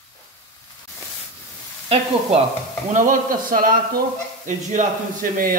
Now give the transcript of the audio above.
Ecco qua, una volta salato e girato insieme